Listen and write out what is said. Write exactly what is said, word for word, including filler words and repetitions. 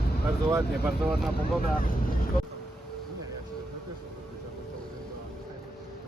Bardzo ładnie, bardzo ładna pogoda.